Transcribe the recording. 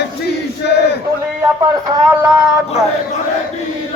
তুলি আপার সালাম।